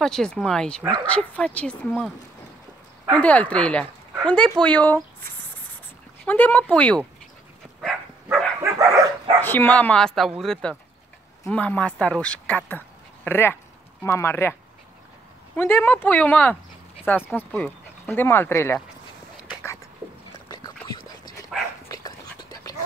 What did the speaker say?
Faceți, mă, aici, mă? Ce faceți, mă? Unde e al treilea? Unde-i puiul? Unde-i, mă, puiul? Și mama asta urâtă. Mama asta roșcată. Rea. Mama rea. Unde-i, mă, puiul, mă? S-a ascuns puiul. Unde-i, mă, al treilea? Plecat. Plecă puiul de al treilea. Plecă, nu știu unde a plecat.